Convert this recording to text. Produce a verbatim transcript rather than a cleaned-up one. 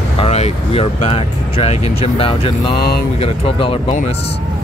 All right, we are back. Dragon Jinbao Jinlong. We got a twelve dollar bonus.